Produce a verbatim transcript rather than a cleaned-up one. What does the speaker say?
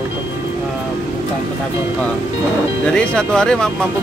Untuk uh, pembukaan pertama. Ah. Jadi satu hari mampu.